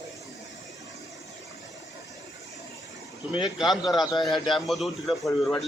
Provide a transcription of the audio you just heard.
तुम्ही एक काम करा, आता ह्या डॅममधून तिकडे फळवीरवाडी.